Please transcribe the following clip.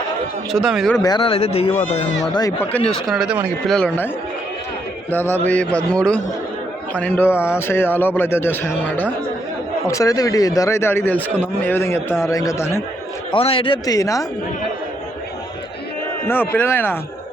చూద్దాం, ఇది కూడా బేరాలు అయితే దిగిపోతాయి అనమాట. ఈ పక్కన చూసుకున్నట్టయితే మనకి పిల్లలు ఉన్నాయి. దాదాపు ఈ 13, 12 ఆ సైజ్ ఆ లోపల అయితే వచ్చేస్తాయి అనమాట. ఒకసారి అయితే వీటి ధర అయితే అడిగి తెలుసుకుందాం, ఏ విధంగా చెప్తున్నారు ఏం కదా అని. అవునా, ఎటు చెప్తే నో పిల్లలైనా?